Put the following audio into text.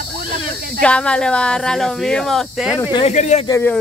Cama le va a agarrar lo mismo a usted. Bueno, ustedes querían que